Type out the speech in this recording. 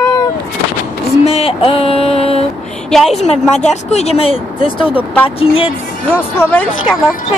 Sme v Maďarsku, ideme cestou do Patinec zo Slovenska naspäť.